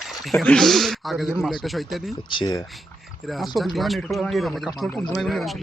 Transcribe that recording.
আগে যে করলো একটা শয়তানি। আচ্ছা। এরা যাক, লাস্ট পর্যন্ত আমাদের বাঙালি ভাইরা আসলে।